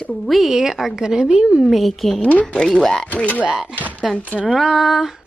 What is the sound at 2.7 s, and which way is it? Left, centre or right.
Speech, left.